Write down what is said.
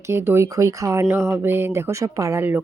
দই খই খাওয়ানো হবে। দেখো সব পাড়ার লোক।